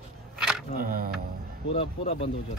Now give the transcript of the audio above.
हाँ। पूरा पूरा बंद हो जाता।